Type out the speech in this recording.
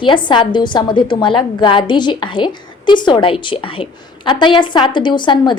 या 7 दिवसामध्ये तुम्हाला गादी जी आहे ती सोडायची आहे. आता या 7 दिवसांमध्ये.